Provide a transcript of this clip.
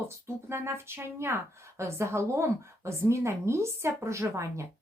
Вступ на навчання, загалом зміна місця проживання.